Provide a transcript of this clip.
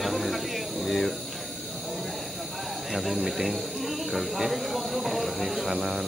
ये अभी मीटिंग करके अभी खाना।